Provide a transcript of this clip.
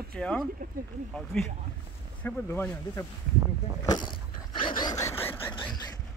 할게요. 아, 눈이 생각보다 너무 많이 하는데? 자, 좀 빼.